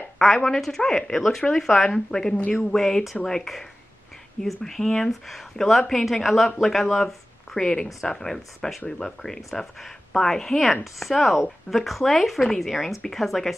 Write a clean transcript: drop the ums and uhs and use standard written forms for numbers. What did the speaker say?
I wanted to try it. It looks really fun, like a new way to like use my hands. Like I love painting. I love creating stuff, and I especially love creating stuff by hand. So the clay for these earrings, because like I